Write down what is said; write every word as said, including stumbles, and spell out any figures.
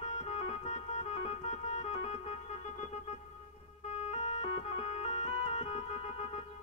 (no speech)